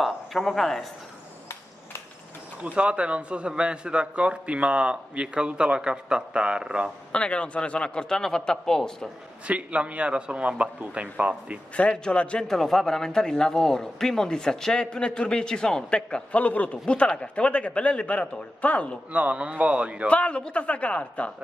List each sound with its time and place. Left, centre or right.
0.0 s speech: centre
2.6 s a man's voice: right
7.1 s speech: left
9.5 s a man's voice: right
11.7 s a man's voice: left
12.4 s a man's voice: centre; by 18.9 s left
19.1 s a man's voice: right
20.1 s a man's voice: left